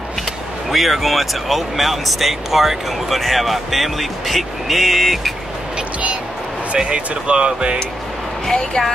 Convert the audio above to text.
We are going to Oak Mountain State Park and we're gonna have our family picnic. Again. Say hey to the vlog, babe. Hey guys.